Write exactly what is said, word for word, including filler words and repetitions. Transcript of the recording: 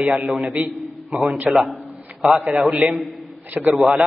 ያለው ነቢይ መሆን ችሏል። ወሀከዛ ሁሌም ከችግር በኋላ።